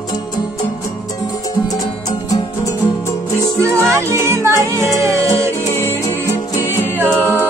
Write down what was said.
Suali mai.